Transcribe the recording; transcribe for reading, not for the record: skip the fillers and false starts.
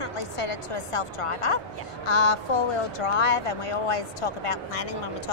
Suited to a self-driver, four-wheel drive, and we always talk about planning when we talk.